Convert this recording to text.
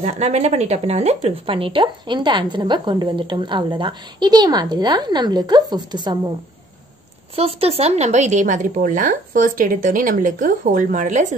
நம்ம என்ன பண்ணிட்டோம் அப்படின்னா வந்து ப்ரூஃப் பண்ணிட்டோம். இந்த ஆன்சர் நம்ம கொண்டு வந்துட்டோம், அவ்வளோதான். இதே மாதிரி தான் நம்மளுக்கு ஃபிஃப்த் சம்மும். ஃபிஃப்த் சம் நம்ம இதே மாதிரி போடலாம். ஃபர்ஸ்ட் எடுத்தோடனே நம்மளுக்கு ஹோல் மாடலஸ்.